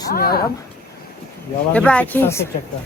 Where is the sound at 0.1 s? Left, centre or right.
Left.